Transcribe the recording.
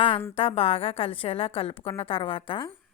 అంతా బాగా కలిసేలా కలుపుకున్న తర్వాత.